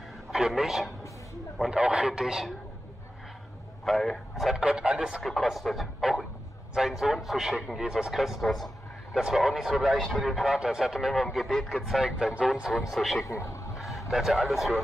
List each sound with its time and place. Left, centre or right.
0.3 s a man's voice: centre
3.8 s speech: centre
5.2 s speech: centre
10.4 s speech: centre
12.0 s speech: centre
13.2 s speech: left
13.7 s speech: centre